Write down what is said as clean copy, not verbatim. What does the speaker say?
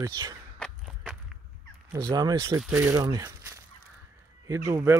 Zamislite ironiju. Idu u